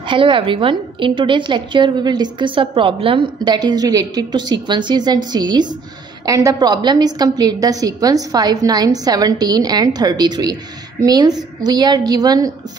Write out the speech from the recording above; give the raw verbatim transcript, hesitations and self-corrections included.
Hello everyone, in today's lecture we will discuss a problem that is related to sequences and series, and the problem is complete the sequence five, nine, seventeen and thirty-three. Means we are given